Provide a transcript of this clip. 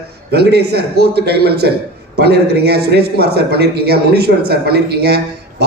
Venkatesh sir fourth dimension பண்ணியிருக்கிறீங்க, Sureshkumar sir பண்ணியிருக்கீங்க, Muneeswaran sir பண்ணியிருக்கீங்க.